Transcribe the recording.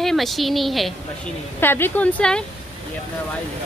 है, मशीनी है। मशीनी। फैब्रिक कौन सा है? ये अपना।